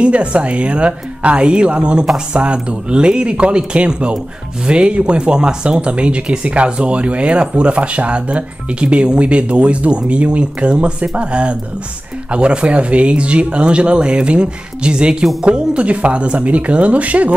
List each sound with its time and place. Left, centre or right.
0.0 s speech: right